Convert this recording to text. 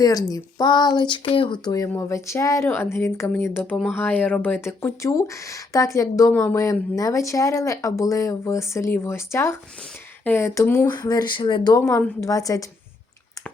Сирні палички, готуємо вечерю. Ангелінка мені допомагає робити кутю, так як вдома ми не вечеряли, а були в селі в гостях. Тому вирішили вдома 20.